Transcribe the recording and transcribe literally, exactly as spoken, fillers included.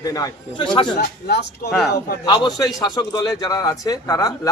নাই। অবশ্যই শাসক দলে যারা আছে তারা।